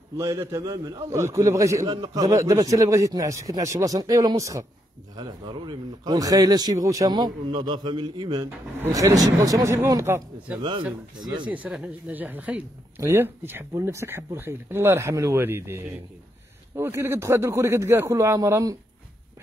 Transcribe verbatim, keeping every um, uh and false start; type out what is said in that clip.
والله الا تماما. الله الكل بغيتي دابا دابا انت اللي بغيتي تنعس كتنعس في بلاصة نقية ولا مسخه؟ لا لا ضروري من النقاء. والخيل شي بغاو تما؟ والنظافة من الإيمان. والخيل شي بغاو تما تيبغيو نقا. تماما. سي ياسين سر نجاح الخيل. اييه تحبوا لنفسك حبوا لخيلك. الله يرحم الوالدين. هو كاين اللي كتدخل هاد الكوري كتلقاه كله عامر.